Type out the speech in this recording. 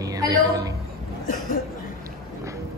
Hello.